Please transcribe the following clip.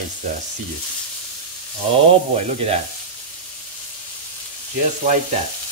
See it. Oh boy, look at that. Just like that.